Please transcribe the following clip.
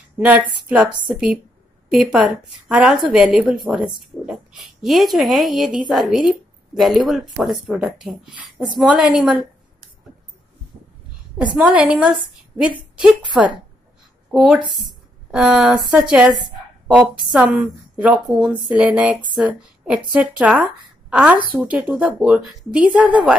Nuts, pulps, paper are also valuable forest product. ये जो है ये these are very valuable forest product हैं। Small animals with thick fur coats such as opossum, raccoons, lynx, etcetera are suited to the gold. These are the